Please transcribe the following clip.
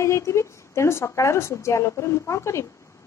ହେଇଯାଇଥିବି। ତେଣୁ ସକାଳର ସୂର୍ଯ୍ୟ ଆଲୋକରେ ମୁଁ କ'ଣ କରିବି?